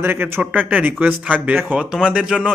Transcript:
তোমাদেরকে ছোট্ট একটা রিকোয়েস্ট থাকবে, দেখো তোমাদের জন্য।